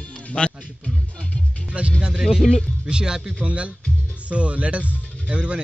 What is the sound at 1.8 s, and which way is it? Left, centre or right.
Speech, right.